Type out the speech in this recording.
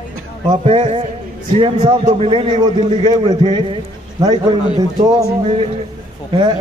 वहाँ पे सीएम साहब तो मिले नहीं, वो दिल्ली गए हुए थे, नहीं कोई मंत्री। तो हमने।